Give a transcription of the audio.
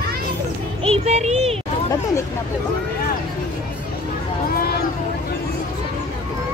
Avery! Babalik na po ba?